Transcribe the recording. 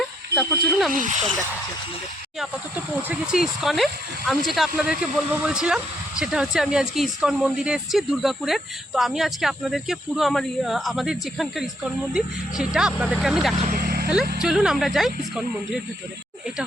তারপর চলুন আমি ইস্কন দেখাচ্ছি আপনাদের। আমি আপাতত পৌঁছে গেছি ইস্কনে। আমি যেটা আপনাদেরকে বলবো বলছিলাম সেটা হচ্ছে আমি আজকে ইস্কন মন্দিরে এসেছি দুর্গাপুরের। তো আমি আজকে আপনাদেরকে পুরো আমাদের যেখানকার ইস্কন মন্দির সেটা আপনাদেরকে আমি দেখাবো। তাহলে চলুন আমরা যাই ইস্কন মন্দিরের ভিতরে। এটা।